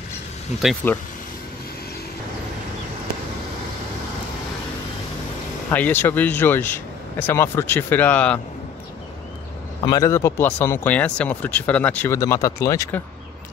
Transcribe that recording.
Não tem flor. Aí este é o vídeo de hoje. Essa é uma frutífera, a maioria da população não conhece, é uma frutífera nativa da Mata Atlântica.